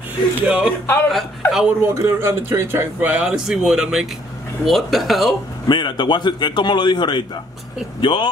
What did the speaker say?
Yo, I would walk on the train tracks, bro. I honestly would. I'm like, what the hell? Mira, te voy a hacer, es como lo dije ahorita. Yo.